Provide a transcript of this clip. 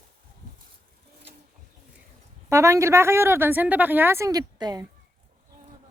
Babangil bakıyor oradan. Sen de bak Yasin gitti.